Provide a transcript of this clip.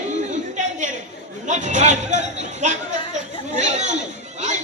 उंटेन देरे। ना गाड़ी, गाड़ी।